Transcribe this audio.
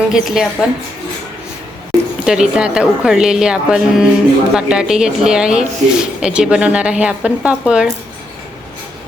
घेतले आपण. तर इथं आता उखडलेले आपण बटाटे घेतले आहे, याचे बनवणार आहे आपण पापड.